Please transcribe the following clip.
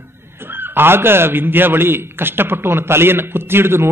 ಆಗ ವಿಂಧ್ಯಾವಳಿ ಕಷ್ಟಪಟ್ಟು ಅವನ ತಲೆಯನ್ನು ಕುತ್ತಿ ಹಿಡಿದು.